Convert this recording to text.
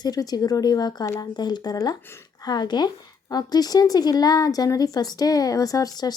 ಹಸಿರು ಚಿಗುರೊಡೆಯುವ ಕಾಲ ಅಂತ ಹೇಳ್ತಾರಲ್ಲ ಹಾಗೆ. ಕ್ರಿಶ್ಚಿಯನ್ಸಿಗೆಲ್ಲ ಜನವರಿ ಫಸ್ಟೇ ಹೊಸ ವರ್ಷ.